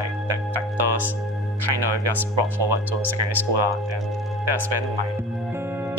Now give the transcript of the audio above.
Like that factors kind of just brought forward to secondary school, and that's when my